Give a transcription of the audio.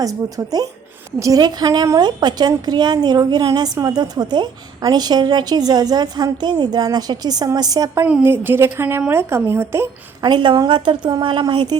मजबूत होते. जिरे खाण्यामुळे पचनक्रिया निरोगी राहण्यास मदत होते आणि शरीराची जळजळ थांबते. निद्रानाशाची समस्या पण जिरे खाण्यामुळे कमी होते. आणि लवंगा तर तुम्हाला माहिती.